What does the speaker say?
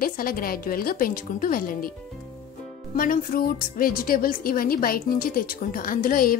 Days అలా గ్రాడ్యువల్గా పెంచుకుంటూ వెళ్ళండి. మనం ఫ్రూట్స్, వెజిటేబుల్స్ ఇవన్నీ బయట నుంచి తెచ్చుకుంటాం. అందులో ఏ